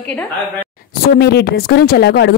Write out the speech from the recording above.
So మీరు ఈ dress గురించి ఎలాగో అడుగు.